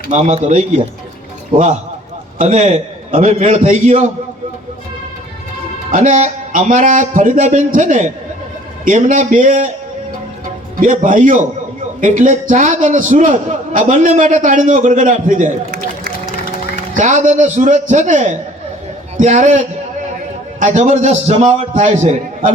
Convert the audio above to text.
મામા તો રહી ગયા. વાહ, અને હવે મેળ થઈ ગયો. અને અમારા ફરીદાબેન છે ને, એમના બે બે ભાઈઓ એટલે ચાંદ અને સુરજ, આ બંને માટે તાળીનો ગડગડાટ થઈ જાય. ચાંદ અને સુરજ છે ને ત્યારે જ આ જબરજસ્ત જમાવટ થાય છે.